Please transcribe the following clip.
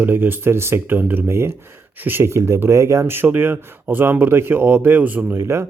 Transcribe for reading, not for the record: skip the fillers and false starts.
Böyle gösterirsek döndürmeyi şu şekilde buraya gelmiş oluyor. O zaman buradaki OB uzunluğuyla